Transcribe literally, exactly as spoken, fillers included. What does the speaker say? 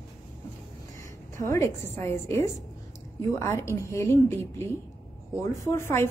Third exercise is you are inhaling deeply, hold for five.